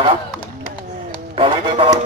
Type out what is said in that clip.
Kali ini.